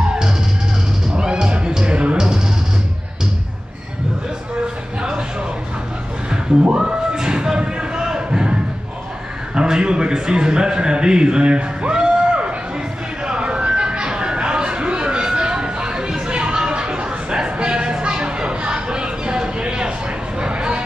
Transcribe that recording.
All right, that's a good share of the room. What? I don't know, you look like a seasoned veteran at these, man. That's badass shit, though.